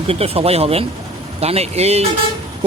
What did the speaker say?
সবাই হবেন, কারণ এই।